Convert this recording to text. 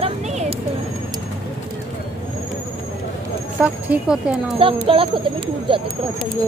नहीं है इसमें। सख्त ठीक होते हैं ना, सख्त कड़क होते हैं, टूट जाते कड़क। अच्छा, ये।